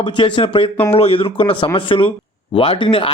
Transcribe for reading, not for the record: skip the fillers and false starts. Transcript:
చేసిన ప్రయత్నంలో ఎదుర్కొన్న సమస్యలు, వాటిని.